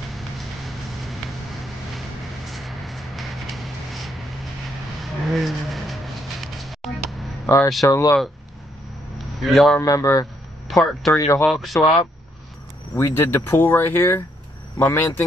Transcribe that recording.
Alright, so look, y'all remember part 3 of the Hawk swap? We did the pool right here. My man thinks